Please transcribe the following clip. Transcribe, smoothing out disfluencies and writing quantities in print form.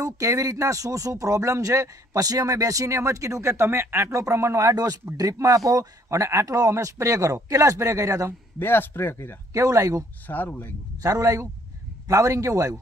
કેવી રીતના શું શું પ્રોબ્લેમ છે. પછી અમે બેસીને એમ જ કીધું કે તમે આટલો પ્રમાણનો આ ડોઝ ડ્રીપમાં આપો અને આટલો અમે સ્પ્રે કરો. કેટલા સ્પ્રે કર્યા તમે? 2 સ્પ્રે કર્યા. કેવું લાગ્યું? સારું લાગ્યું. સારું લાગ્યું. ફ્લાવરિંગ કેવું આવ્યું?